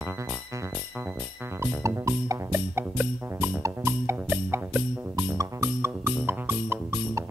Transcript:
(no speech)